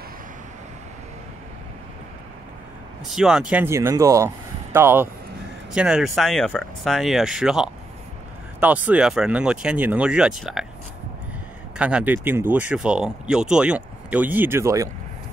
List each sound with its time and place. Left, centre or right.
3.1 s speech: centre
11.8 s speech: centre